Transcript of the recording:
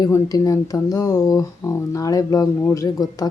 ಹೊಂಟೀನಿ ಅಂತಂದು ನಾಳೆ ಬ್ಲಾಗ್ ನೋಡ್ರಿ, ಗೊತ್ತಾಗ್ತದೆ.